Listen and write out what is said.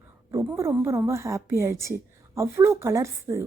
ரொம்ப ரொம்ப ரொம்ப ஹாப்பி ஆயிடுச்சு. அவ்வளோ கலர்ஸு.